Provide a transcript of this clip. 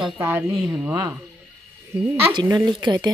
Ta đi hả? Chỉ nó đi cởi.